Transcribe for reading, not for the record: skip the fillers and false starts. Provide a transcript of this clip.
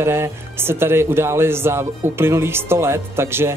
Které se tady udály za uplynulých 100 let, takže.